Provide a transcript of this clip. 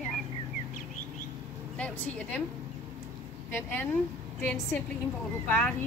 Her. Lav 10 af dem. Den anden, det er en simpel en, hvor du bare lige